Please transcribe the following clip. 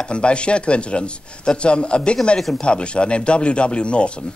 Happened by sheer coincidence that a big American publisher named W.W. Norton.